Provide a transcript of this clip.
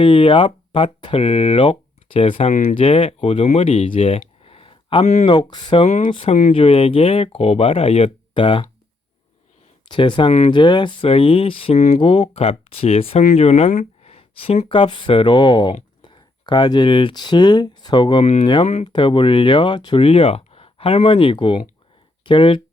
앞 바틀록 재상제 우두머리제 압록성 성주에게 고발하였다. 재상제 써이 신구 갑치 성주는 신값으로 가질치 소금염 더불려 줄려 할머니구.